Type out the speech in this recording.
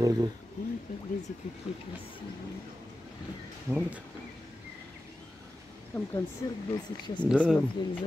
Ой, погляди, какие красивые. Вот. Там концерт был сейчас, да. Мы смотрели.